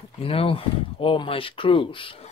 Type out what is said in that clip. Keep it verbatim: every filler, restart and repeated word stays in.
You know, all my screws.